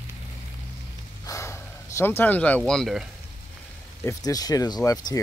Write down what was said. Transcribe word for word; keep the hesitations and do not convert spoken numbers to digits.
Sometimes I wonder if this shit is left here.